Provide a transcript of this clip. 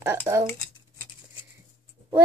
Uh-oh.